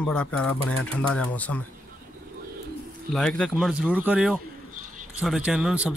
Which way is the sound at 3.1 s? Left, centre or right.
Centre.